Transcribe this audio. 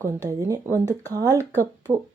ಇದ್ದೀನಿ. ಒಂದು 1/4 ಕಪ್ಪು.